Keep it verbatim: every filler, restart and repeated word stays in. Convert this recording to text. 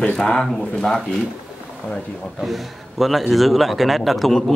Phẩy ba, một phẩy ba ký. Vẫn lại giữ lại cái nét đặc thù.